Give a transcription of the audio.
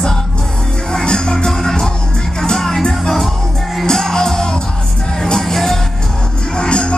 You ain't never gonna move me, 'cause I ain't never move. Ain't no, I stay wicked. You ain't never.